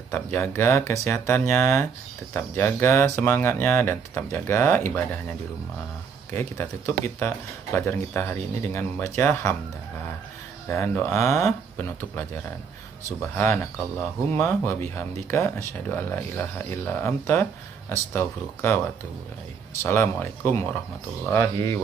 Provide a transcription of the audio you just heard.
Tetap jaga kesehatannya, tetap jaga semangatnya, dan tetap jaga ibadahnya di rumah. Oke, kita tutup pelajaran kita hari ini dengan membaca hamdalah dan doa penutup pelajaran. Subhanakallahumma wa bihamdika asyhadu an la ilaha illa anta astaghfiruka wa atubu ilaik. Assalamualaikum warahmatullahi.